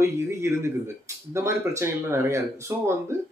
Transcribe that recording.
இறுகி இருந்துக்குது. இந்த மாதிரி பிரச்சனைகள்லாம் நிறைய இருக்கு. ஸோ வந்து